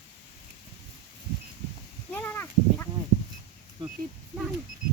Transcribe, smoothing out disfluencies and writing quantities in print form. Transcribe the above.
นี่นะ ไม่ใช่ นั่น